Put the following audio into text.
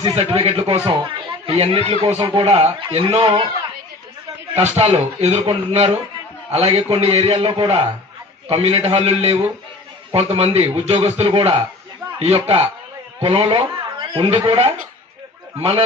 సర్టిఫికెట్ల కోసం, ఇవన్నిటి కోసం కూడా ఎన్నో కష్టాలు ఎదుర్కొంటున్నారు. అలాగే కొన్ని ఏరియాల్లో కూడా కమ్యూనిటీ హాళ్ళు లేవు. కొంతమంది ఉద్యోగస్తులు కూడా ఈ యొక్క కులంలో ఉండి కూడా మన.